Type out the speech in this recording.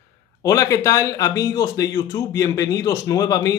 Hola, ¿qué tal amigos de YouTube? Bienvenidos nuevamente.